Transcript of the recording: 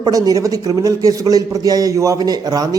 ഉൾപ്പെടെ നിരവധി ക്രിമിനൽ കേസുകളിൽ പ്രതിയായ യുവാവിനെ റാന്നി